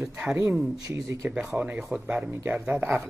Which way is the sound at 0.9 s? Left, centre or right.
Right.